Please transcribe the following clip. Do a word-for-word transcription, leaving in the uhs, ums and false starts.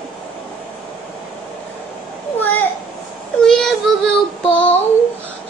What? We have a little ball.